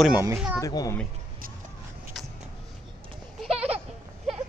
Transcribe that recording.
Mummy, वो देखो mummy.